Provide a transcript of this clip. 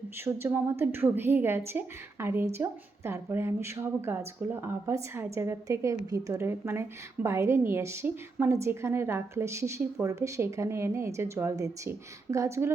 সূর্য মামা তো ডুবেই গেছে। আর এই যে তারপরে আমি সব গাছগুলো আবার ছায়া জায়গার থেকে ভিতরে মানে বাইরে নিয়ে এসেছি, মানে যেখানে রাখলে শিশির পড়বে সেইখানে এনে এই যে জল দিচ্ছি গাছগুলো।